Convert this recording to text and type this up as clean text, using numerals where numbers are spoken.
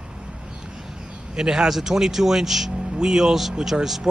And it has a 22-inch wheels, which are